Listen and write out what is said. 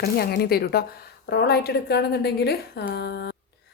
അങ്ങനെ തരും കേട്ടോ. റോളായിട്ട് എടുക്കുകയാണെന്നുണ്ടെങ്കിൽ.